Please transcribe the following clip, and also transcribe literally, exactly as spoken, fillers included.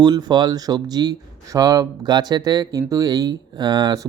ফুল, ফল, সবজি সব গাছেতে কিন্তু এই।